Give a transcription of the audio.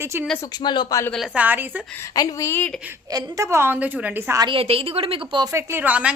చిన్న సూక్ష్మ లోపాలు గల సారీస్. అండ్ ఎంత బాగుందో చూడండి సారీ అయితే. ఇది కూడా మీకు పర్ఫెక్ట్లీ.